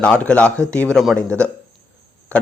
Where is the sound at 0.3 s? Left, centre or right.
Centre.